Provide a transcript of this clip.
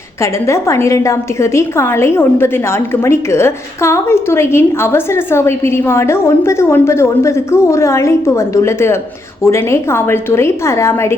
கடந்த 12ஆம் திகதி காலை 9:04 மணிக்கு காவல்துறையின் அவசர சேவை பிரிவான 999க்கு ஒரு அழைப்பு வந்துள்ளது. உடனே காவல்துறை பாராமெடிக்.